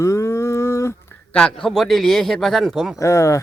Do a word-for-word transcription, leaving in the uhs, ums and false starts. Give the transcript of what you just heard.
ม กากเขาบดอีหลีเฮ็ดว่าท่านผม เออ